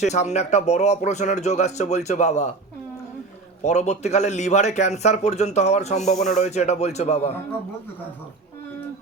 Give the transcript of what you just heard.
সামনে একটা বড় অপারেশনের যোগ আসছে বলছে বাবা। পরবর্তীকালে লিভারে ক্যান্সার পর্যন্ত হওয়ার সম্ভাবনা রয়েছে, এটা বলছে বাবা। বলছে ক্যান্সার।